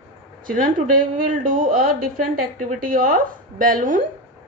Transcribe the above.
Children, today we will do a different activity of balloon.